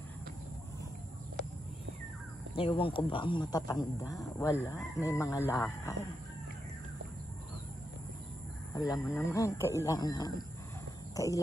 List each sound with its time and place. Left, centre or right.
2.5 s speech: centre
8.7 s speech: centre